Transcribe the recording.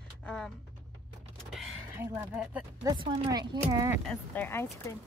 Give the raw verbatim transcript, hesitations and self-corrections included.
Um, I love it. This one right here is their ice cream.